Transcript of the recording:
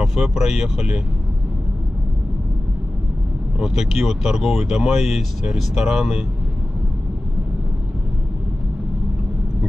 Кафе проехали. Вот такие вот торговые дома есть, рестораны.